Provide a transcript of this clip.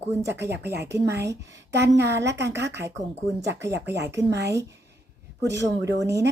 คุณจะขยับขยายขึ้นไหม การงานและการค้าขายของคุณจะขยับขยายขึ้นไหม ผู้ที่ชมวิดีโอนี้นะ